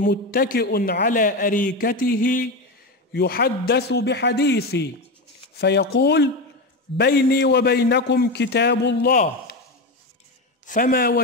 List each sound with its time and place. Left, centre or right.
0.0 s a man's voice: left
10.7 s a man's voice: left